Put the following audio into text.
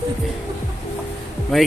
May